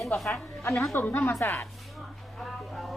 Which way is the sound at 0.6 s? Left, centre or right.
Left.